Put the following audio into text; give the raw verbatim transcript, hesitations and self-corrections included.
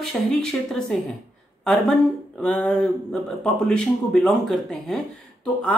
शहरी क्षेत्र से हैं, अर्बन पॉपुलेशन को बिलोंग करते हैं, तो आप।